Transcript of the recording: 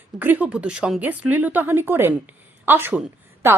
গৃহবধূর সঙ্গে শ্লীলতাহানি করেন। আসুন তা।